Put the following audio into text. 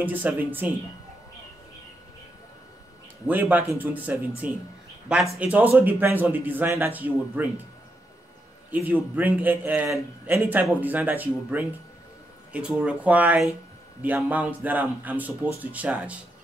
2017. Way back in 2017. But it also depends on the design that you will bring. If you bring any type of design that you will bring, it will require the amount that I'm supposed to charge.